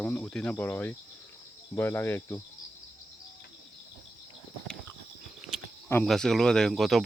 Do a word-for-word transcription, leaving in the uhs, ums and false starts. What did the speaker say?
তেমন উঠি না, বড় হয়, ভয় লাগে একটু। আম গাছগুলো দেখেন কত।